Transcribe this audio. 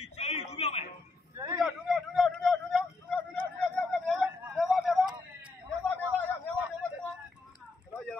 ကျဲဒူးမြောက်မယ်။ ဒူးမြောက်ဒူးမြောက်ဒူးမြောက်ဒူးမြောက်ဒူးမြောက်ဒူးမြောက်ဒူးမြောက်ဒူးမြောက်မြောက်မြောက်မြောက်မြောက်မြောက်မြောက်မြောက်မြောက်မြောက်။